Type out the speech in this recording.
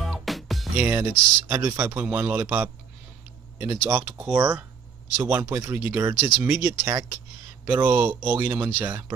And it's Android 5.1 Lollipop, and it's octa-core, so 1.3 gigahertz. It's MediaTek, pero okay naman siya.